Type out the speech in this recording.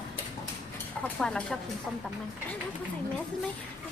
ครอบครัวเราชอบกินส้มตำมากเราใส่แมสใช่ไหม